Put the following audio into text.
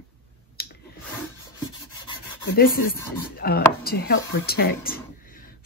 But this is to help protect.